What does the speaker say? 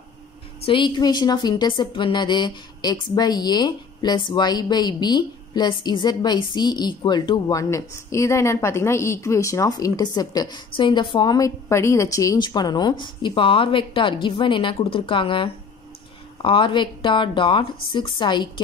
So equation of intercept என்னது? X by a plus y by b plus z by c equal to 1. இதுதான் என்னன்னு பார்த்தீங்கன்னா equation of intercept. So இந்த format படி இதை change பண்ணணும். இப்போ R vector given என்ன கொடுத்துருக்காங்க? R vector dot 6 i.